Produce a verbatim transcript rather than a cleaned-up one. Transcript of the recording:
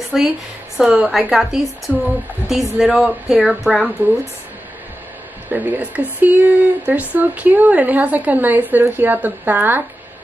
So I got these two, these little pair of brown boots. If you guys could see it, they're so cute, and it has like a nice little heel at the back.